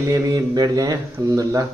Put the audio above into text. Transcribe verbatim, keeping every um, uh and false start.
लिए भी बैठ गए हैं अल्हम्दुलिल्लाह।